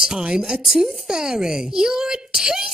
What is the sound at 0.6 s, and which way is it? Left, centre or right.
Speech, centre.